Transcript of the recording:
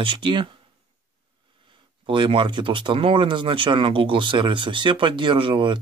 Очки. Play Market установлен изначально, Google сервисы все поддерживают.